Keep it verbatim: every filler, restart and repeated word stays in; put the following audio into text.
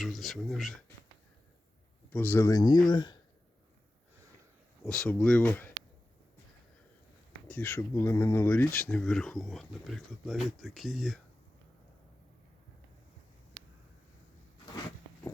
Вони вже позеленіли, особливо ті, що були минулорічні вверху. От, наприклад, навіть такі є.